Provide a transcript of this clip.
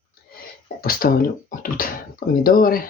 Я поставлю отут помідори.